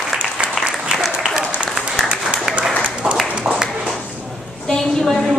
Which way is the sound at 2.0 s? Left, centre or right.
Right.